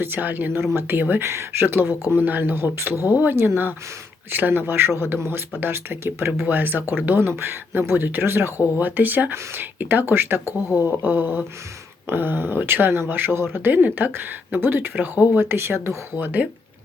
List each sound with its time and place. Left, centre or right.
0.0 s speech: right
1.2 s speech: right
13.7 s speech: right
15.4 s speech: right
16.1 s speech: right